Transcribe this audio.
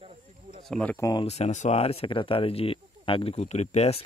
Sonora com Luciana Soares, secretária de Agricultura e Pesca.